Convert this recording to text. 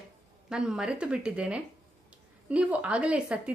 ನಾನು ಮರೆತು ಬಿಟ್ಟಿದ್ದೇನೆ, ನೀವು ಆಗಲೇ.